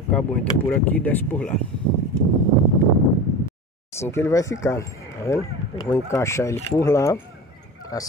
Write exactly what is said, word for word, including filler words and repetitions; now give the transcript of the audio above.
O cabo entra por aqui e desce por lá. Assim que ele vai ficar, tá vendo? Eu vou encaixar ele por lá.